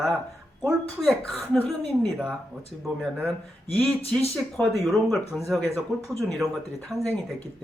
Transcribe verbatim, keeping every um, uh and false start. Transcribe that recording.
골프의 큰 흐름입니다. 어찌 보면은 이 GC quad 이런 걸 분석해서 골프존 이런 것들이 탄생이 됐기 때문에.